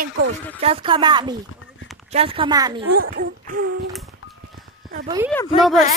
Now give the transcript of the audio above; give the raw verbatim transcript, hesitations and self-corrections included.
Ankles. Just come at me. Just come at me. Uh, but you didn't break No, but. my.